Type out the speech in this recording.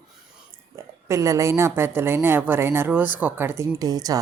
పిల్లలైనా పెద్దలైనా ఎవరైనా రోజుకొక్కటి తింటే చాలు.